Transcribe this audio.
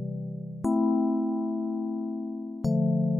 (no speech)